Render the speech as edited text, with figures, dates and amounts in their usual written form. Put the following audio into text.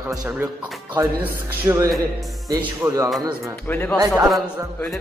Arkadaşlar böyle kalbiniz sıkışıyor, böyle bir değişik oluyor, anladınız mı? Öyle bir Belki aranızdan öyle.